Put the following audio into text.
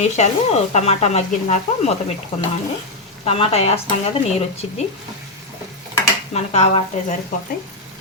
నిమిషాలు టమాటా మగ్గిందాక మూత పెట్టుకుందామండి. టమాటా వేస్తాం కదా, నీరు వచ్చిద్ది మనకు, ఆ వాటర్ సరిపోతాయి.